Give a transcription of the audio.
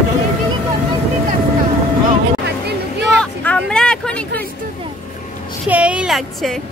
তো আমরা এখন একটু সেই লাগছে।